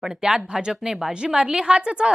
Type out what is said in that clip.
पण त्यात भाजपने बाजी मारली हाच याचा.